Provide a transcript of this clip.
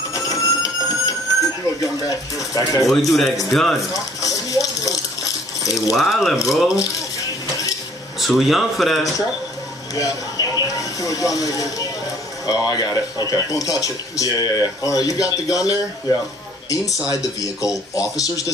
He threw a gun back here. Back there. Boy, he threw that gun. They wildin', bro. Too young for that. Yeah. Threw a gun right here. Oh, I got it. Okay. Don't touch it. Yeah. All right, you got the gun there? Yeah. Inside the vehicle, officers